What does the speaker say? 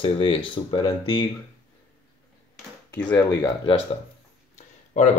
LCD super antigo. Quiser ligar, já está. Ora